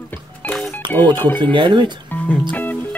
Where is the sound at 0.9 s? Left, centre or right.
Left.